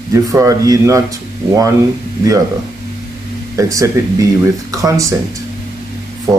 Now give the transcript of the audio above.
Defraud ye not one the other, except it be with consent, for